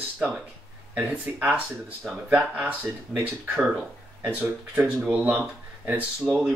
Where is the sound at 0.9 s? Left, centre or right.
Centre.